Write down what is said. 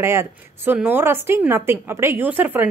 கிடையாது. So no rusting, nothing. அப்படியே user.